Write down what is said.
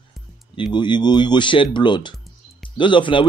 You go shed blood. Those of una.